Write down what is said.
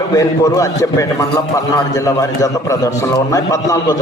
వేల్పూరు, అచ్చంపేట మండలం, పల్నాడు జిల్లా వారి జత ప్రదర్శనలో ఉన్నాయి. 14వ.